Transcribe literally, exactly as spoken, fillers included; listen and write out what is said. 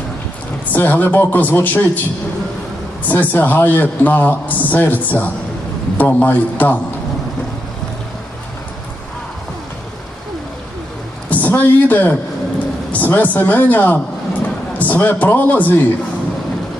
Це глибоко звучить, це сягає дна серця, бо Майдан. Sve ide, sve se menja, sve prolazi.